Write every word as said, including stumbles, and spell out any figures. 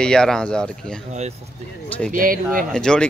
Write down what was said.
ग्यारह हज़ार की है। हाँ, ये सस्ती। ठीक है, ये जोड़ी।